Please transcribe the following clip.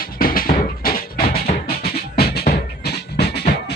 (no speech)